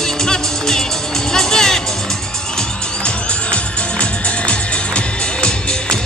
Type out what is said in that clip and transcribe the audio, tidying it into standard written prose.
Touched me. Nanette!